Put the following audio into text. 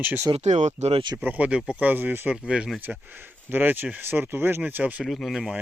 Інші сорти, от, до речі, проходив, показую сорт вижниця. До речі, сорту вижниця абсолютно немає.